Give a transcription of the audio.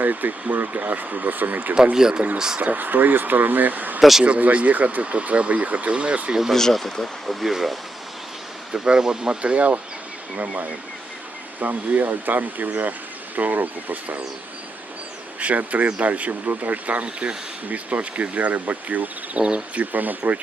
Як можете аж туди самий кінець. Там є там місце, так? Так, з тої сторони, щоб Теж є заїзд. Заїхати, то треба їхати вниз і там Об'їжджати, так? об'їжджати. Тепер от матеріал ми маємо. Там дві альтанки вже того року поставили. Ще три далі будуть альтанки, місточки для рибаків, типу напроти.